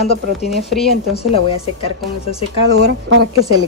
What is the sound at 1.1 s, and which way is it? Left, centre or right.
Speech, centre.